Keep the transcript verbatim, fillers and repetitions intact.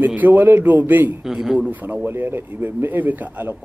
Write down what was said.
Mais kɛwale dɔw bɛ yen, i b'olu fana waleya dɛ. I bɛ e bɛ ka Ala.